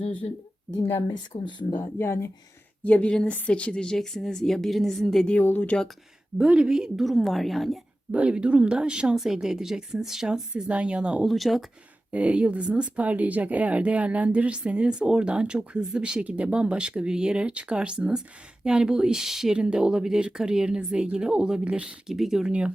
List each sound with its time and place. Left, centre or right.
2.0 s speech: left
2.8 s a woman's voice: left; by 5.3 s centre
5.4 s speech: left
6.5 s a woman's voice: centre
8.1 s speech: centre
10.5 s speech: right
11.3 s a woman's voice: centre
12.1 s speech: right